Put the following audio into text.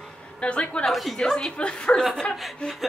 That was like when I went to Disney for the first time.